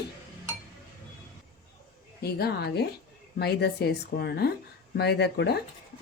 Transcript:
ಈಗ ಹಾಗೆ ಮೈದಾ ಸೇರಿಸ್ಕೊಳ್ಳೋಣ. ಮೈದಾ ಕೂಡ.